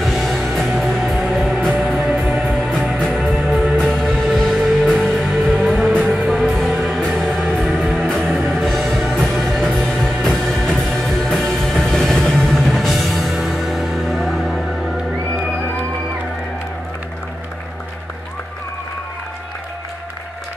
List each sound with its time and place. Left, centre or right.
0.0 s music: centre
5.5 s music: centre
6.3 s music: centre